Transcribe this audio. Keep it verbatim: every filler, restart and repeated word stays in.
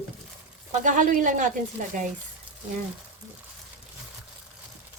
Paghahaluin lang natin sila, guys. Yan.